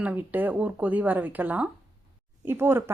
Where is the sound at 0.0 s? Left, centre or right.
Right.